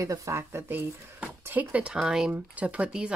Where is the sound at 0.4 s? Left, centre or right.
Right.